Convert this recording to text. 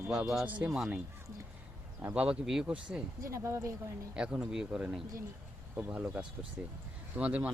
বাবা আছে, মা নেই। বাবা কি বিয়ে করছে? জি না, বাবা বিয়ে করে নাই। এখনো বিয়ে করে নাই? জি না। খুব ভালো কাজ করছে। তোমাদের মা।